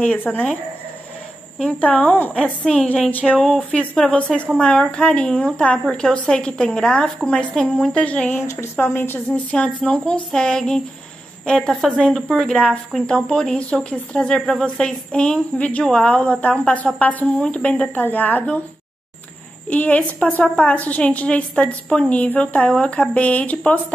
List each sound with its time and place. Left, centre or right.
0.0 s a woman's voice: left
1.7 s a woman's voice: left
2.3 s speech: centre
3.1 s a woman's voice: left; by 7.9 s centre
7.9 s a woman's voice: left
8.7 s a woman's voice: left
9.3 s a woman's voice: left
19.7 s a woman's voice: left